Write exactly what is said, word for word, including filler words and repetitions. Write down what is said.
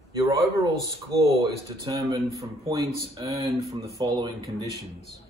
Your overall score is determined from points earned from the following conditions.